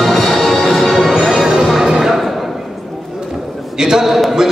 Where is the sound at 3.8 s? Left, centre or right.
Right.